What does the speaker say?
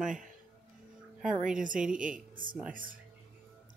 My heart rate is 88. It's nice.